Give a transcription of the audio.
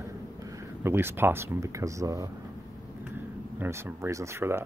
Release Possum because there's some reasons for that.